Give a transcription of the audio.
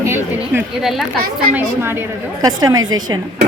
ಹೇಳ್ತೀನಿ, ಇದೆಲ್ಲ ಕಸ್ಟಮೈಸ್ ಮಾಡಿರೋದು. ಕಸ್ಟಮೈಸೇಷನ್.